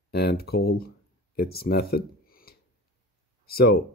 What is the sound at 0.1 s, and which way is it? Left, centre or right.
Speech, left.